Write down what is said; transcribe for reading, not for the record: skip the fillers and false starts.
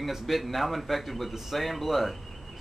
Us bitten, now infected with the same blood.